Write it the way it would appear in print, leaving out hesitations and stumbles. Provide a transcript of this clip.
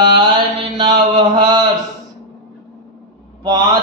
In hours. 5।